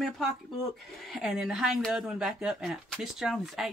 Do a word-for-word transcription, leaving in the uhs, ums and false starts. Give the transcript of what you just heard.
Me a pocketbook, and then hang the other one back up. And Miss Joan has